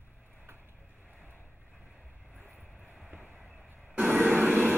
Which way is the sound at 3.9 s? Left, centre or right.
Right.